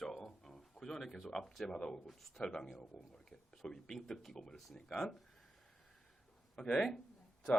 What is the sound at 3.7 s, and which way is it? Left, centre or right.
A man's voice, centre.